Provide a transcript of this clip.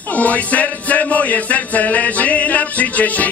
Oj, serce moje, serce leży na przycieśniku.